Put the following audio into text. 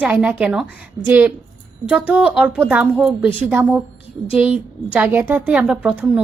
যাই না কেন, যে যত অল্প দাম হোক বেশি দাম হোক, যেই জায়গাটাতে আমরা প্রথম।